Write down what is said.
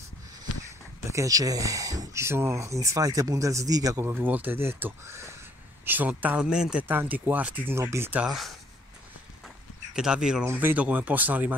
Perché ci sono in Zweite Bundesliga, come più volte detto, ci sono talmente tanti quarti di nobiltà che davvero non vedo come possano rimanere.